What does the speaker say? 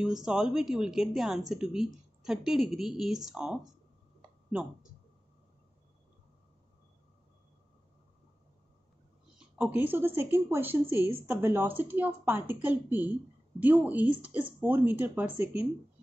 You will solve it, you will get the answer to be 30 degree east of north. Okay, so the second question says the velocity of particle P due east is 4 meter per second.